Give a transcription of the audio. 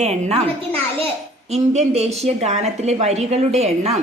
എണ്ണം? 24. ഇന്ത്യൻ ദേശീയ ഗാനത്തിലെ വരികളുടെ എണ്ണം?